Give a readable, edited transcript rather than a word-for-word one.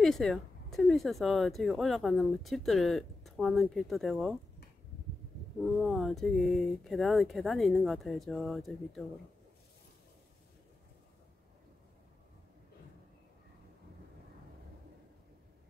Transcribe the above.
있어요. 틈이 있어서 저기 올라가는 뭐 집들을 통하는 길도 되고, 우와, 저기 계단이 있는 것 같아요. 저 위쪽으로.